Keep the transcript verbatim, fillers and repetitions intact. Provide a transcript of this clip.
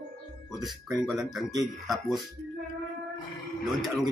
Utos kaning ko lang tangkig tapos load ka.